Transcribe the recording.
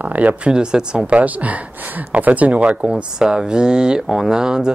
Il y a plus de 700 pages. En fait, il nous raconte sa vie en Inde.